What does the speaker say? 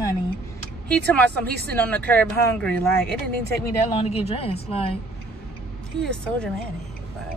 Honey. He told me something, he's sitting on the curb hungry. Like, it didn't even take me that long to get dressed. Like, he is so dramatic. Like,